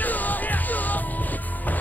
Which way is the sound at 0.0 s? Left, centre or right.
Left.